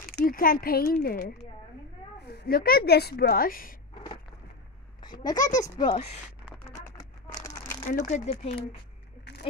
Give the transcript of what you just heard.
You can paint it. Look at this brush. Look at this brush. And look at the paint.